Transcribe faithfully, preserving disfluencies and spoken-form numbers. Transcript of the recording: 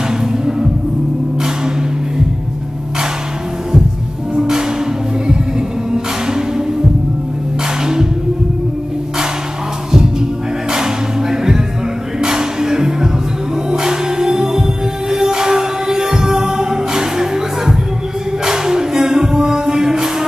I, I, I realized what I'm doing.